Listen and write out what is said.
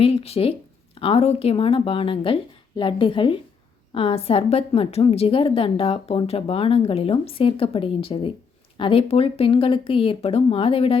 Milk shake, ஆரோக்கியமான பானங்கள், லட்டுகள், சர்பத் மற்றும் ஜிகர்தண்டா போன்ற பானங்களிலும் சேர்க்கப்படுகின்றது. அதேபோல் பெண்களுக்கு ஏற்படும் மாதவிடாய்.